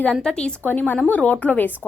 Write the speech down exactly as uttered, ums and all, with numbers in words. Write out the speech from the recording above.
ఇదంతా తీసుకొని మనము రోట్లో వేసుకోవాలి.